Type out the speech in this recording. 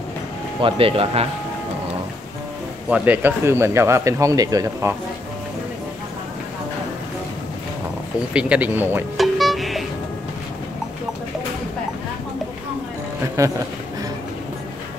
วอร์ดเด็กเหรอคะอ๋อ วอร์ดเด็กก็คือเหมือนกับว่าเป็นห้องเด็กโดยเฉพาะ อ๋อฟุ้งฟิ้งกระดิ่งโมย ตัวการ์ตูนแปะหน้าห้องทุกห้องเลยนะ